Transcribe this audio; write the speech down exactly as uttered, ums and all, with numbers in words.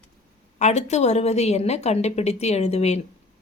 அடுத்து வருவது என்ன கண்டுபிடித்து எழுதுவேன்.